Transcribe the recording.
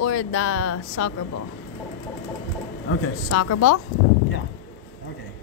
Or the soccer ball? Okay. Soccer ball? Yeah. Okay.